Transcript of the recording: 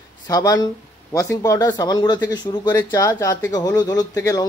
সাবান, washing powder, সাবান গুঁড়ো থেকে শুরু করে চা, চা থেকে হলুদ, হলুদ থেকে লঙ্কা।